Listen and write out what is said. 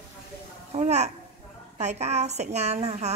好啦，大家食晏啦嚇。